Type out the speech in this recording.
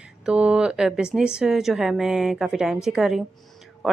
तो बिज़नेस जो है मैं काफ़ी टाइम से कर रही हूँ। और।